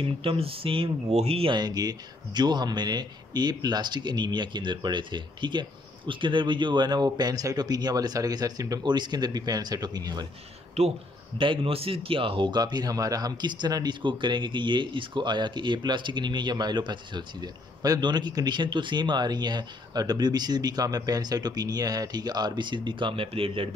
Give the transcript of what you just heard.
Symptoms same वही आएंगे जो हमने ए प्लास्टिक एनीमिया के अंदर पढ़े थे, ठीक है। उसके अंदर भी जो है ना वो पैनसाइटोपिनिया वाले सारे के सारे सिम्टम, और इसके अंदर भी पैनसाइटोपिनिया वाले। तो डायग्नोसिस क्या होगा फिर हमारा, हम किस तरह इसको करेंगे कि ये इसको आया कि ए प्लास्टिक एनीमिया या माइलोपैथोसिस है, मतलब दोनों की कंडीशन तो सेम आ रही है, WBC भी कम है, पैनसाइटोपिनिया है, ठीक है, RBC भी कम है, प्लेटलेट।